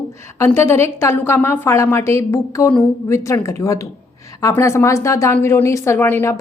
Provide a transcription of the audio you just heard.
અંતે દરેક તાલુકામાં ફાળા માટે બુકોનું વિતરણ કર્યું હતું. આપણા સમાજના દાનવીરોની સરવાણીના.